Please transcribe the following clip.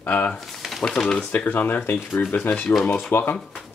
What's up with the stickers on there? Thank you for your business. You are most welcome.